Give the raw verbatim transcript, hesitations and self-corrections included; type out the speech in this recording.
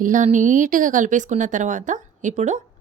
ఇలా నీట్గా కలిపేసుకున్న తర్వాత ఇప్పుడు.